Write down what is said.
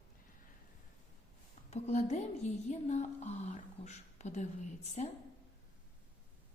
Покладемо її на аркуш. Подивіться.